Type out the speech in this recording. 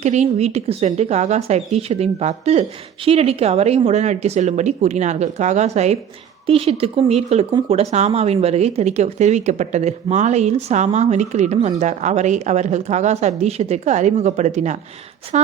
வீட்டுக்கு சென்று காகா சாஹிப் தீட்சித்தையும் பார்த்து ஷீரடிக்கு அவரையும் உடனடித்து செல்லும்படி கூறினார்கள். காகா சாஹிப் தீட்சித்துக்கும் மீர்களுக்கும் கூட சாமாவின் வருகை தெரிவிக்கப்பட்டது. மாலையில் சாமா மெடிக்கலிடம் வந்தார். அவரை அவர்கள் காகா சாஹிப் தீட்சித்துக்கு அறிமுகப்படுத்தினார்.